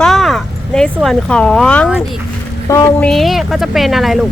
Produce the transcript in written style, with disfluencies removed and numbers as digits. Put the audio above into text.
ก็ในส่วนของ ตรงนี้ก็จะเป็นอะไรลูก